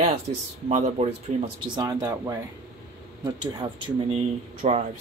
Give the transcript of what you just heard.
Yes, this motherboard is pretty much designed that way, not to have too many drives.